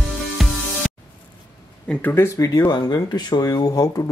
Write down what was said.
In today's video, I'm going to show you how to do